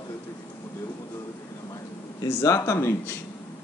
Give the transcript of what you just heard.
Determina o modelo, o modelo determina a máquina. Exatamente.